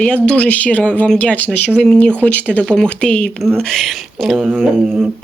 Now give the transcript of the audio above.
Я дуже щиро вам вдячна, що ви мені хочете допомогти і.